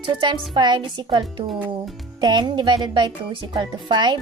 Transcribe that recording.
2 times 5 is equal to 10 divided by 2 is equal to 5.